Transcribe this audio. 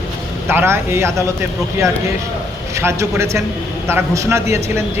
তারা এই আদালতের প্রক্রিয়াকে সাহায্য করেছেন। তারা ঘোষণা দিয়েছিলেন যে।